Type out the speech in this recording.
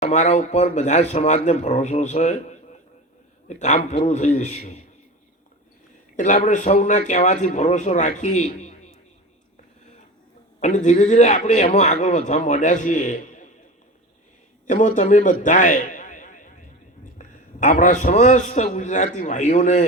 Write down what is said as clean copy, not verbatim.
તમારા ઉપર બધા સમાજને ભરોસો છે, એ કામ પૂરું થઈ જશે. એટલે આપણે સૌના કહેવાથી ભરોસો રાખી અને ધીરે ધીરે આપણે એમાં આગળ વધવા માંડ્યા છીએ. એમાં તમે બધાએ આપણા સમસ્ત ગુજરાતી ભાઈઓને.